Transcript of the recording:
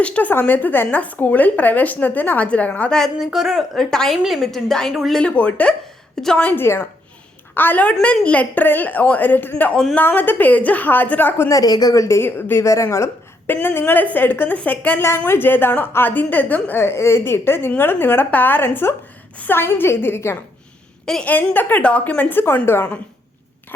നിർദ്ദിഷ്ട സമയത്ത് തന്നെ സ്കൂളിൽ പ്രവേശനത്തിന് ഹാജരാകണം. അതായത് നിങ്ങൾക്കൊരു ടൈം ലിമിറ്റ് ഉണ്ട്, അതിന്റെ ഉള്ളിൽ പോയിട്ട് ജോയിൻ ചെയ്യണം. അലോട്ട്മെൻറ്റ് ലെറ്ററിന്റെ ഒന്നാമത്തെ പേജ് ഹാജരാക്കുന്ന രേഖകളുടെയും വിവരങ്ങളും പിന്നെ നിങ്ങൾ എടുക്കുന്ന സെക്കൻഡ് ലാംഗ്വേജ് ഏതാണോ അതിന്റെതും എഴുതിയിട്ട് നിങ്ങളും നിങ്ങളുടെ പാരൻസും സൈൻ ചെയ്തിരിക്കണം. ഇനി എന്തൊക്കെ ഡോക്യുമെൻറ്റ്സ് കൊണ്ടുപോകണം?